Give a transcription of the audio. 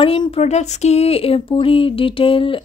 और इन प्रोडक्ट्स की पूरी डिटेल